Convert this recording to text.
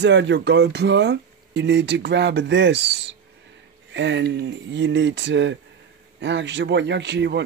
Inside your GoPro, you need to grab this, and you need to actually what you